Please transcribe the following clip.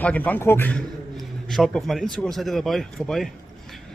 Tag in Bangkok. Schaut auf meiner Instagram-Seite dabei vorbei.